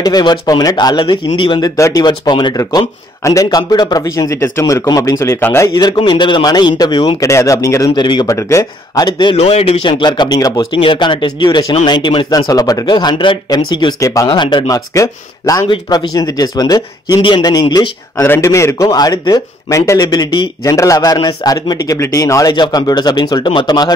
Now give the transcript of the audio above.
35 words per minute அல்லது ஹிந்தி வந்து 30 words per minute இருக்கும். And then computer proficiency டெஸ்ட்டும் இருக்கும் அப்படின்னு சொல்லியிருக்காங்க. இதற்கும் எந்த விதமான இன்டர்வியூவும் கிடையாது அப்படிங்கிறதும் தெரிவிக்கப்பட்டிருக்கு. அடுத்து lower division clerk அப்படிங்கிற போஸ்டிங், இதற்கான டெஸ்ட் டியூரேஷனும் 90 மினிட்ஸ் தான் சொல்லப்பட்டிருக்கு. 100 MCQs கேட்பாங்க 100 மார்க்ஸ்க்கு. Language proficiency test வந்து ஹிந்தி and then English அந்த ரெண்டுமே இருக்கும். அடுத்து mental ability, general awareness, arithmetic ability, knowledge of computers அப்படின்னு சொல்லிட்டு மொத்தமாக